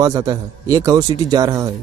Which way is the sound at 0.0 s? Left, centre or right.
Centre.